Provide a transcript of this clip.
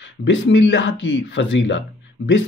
बिस्मिल्लाह की फजीलत।